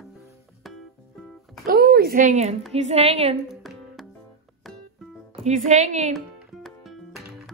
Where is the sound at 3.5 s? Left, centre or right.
Centre.